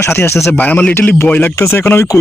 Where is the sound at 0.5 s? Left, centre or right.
Left.